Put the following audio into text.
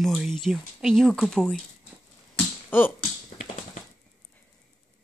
Are you a good boy? Oh.